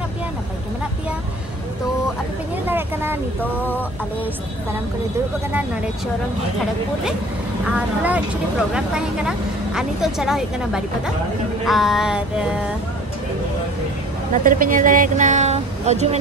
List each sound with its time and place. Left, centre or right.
2.6 s vehicle: centre
7.6 s a woman's voice: centre
14.4 s speech: right